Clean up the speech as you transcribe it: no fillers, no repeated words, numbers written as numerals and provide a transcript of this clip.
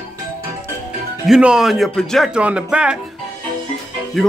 You know, on your projector on the back, you're